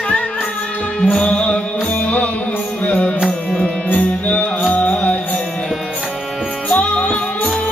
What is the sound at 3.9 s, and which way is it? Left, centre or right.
Music, left.